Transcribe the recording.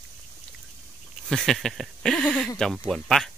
จอมป่วนปะ